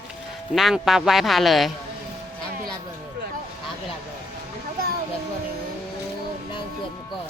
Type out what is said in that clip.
นั่งปั๊บไหว้พระเลย ถามพี่รัฐเลยถามพี่รัฐเลย เขาก็ สวดมนต์นั่งสวดมันก็